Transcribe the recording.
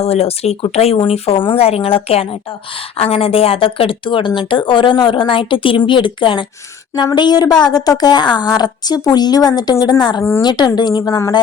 ശ്രീകുട്ട യൂണിഫോമും കാര്യങ്ങളൊക്കെയാണ് കേട്ടോ. അങ്ങനെ ദേ അതൊക്കെ എടുത്തു കൊടുന്നിട്ട് ഓരോന്നോരോന്നായിട്ട് തിരുമ്പി എടുക്കുകയാണ്. നമ്മുടെ ഈ ഒരു ഭാഗത്തൊക്കെ അറച്ച് പുല്ല് വന്നിട്ട് ഇങ്ങോട്ട് നിറഞ്ഞിട്ടുണ്ട്. ഇനിയിപ്പോൾ നമ്മുടെ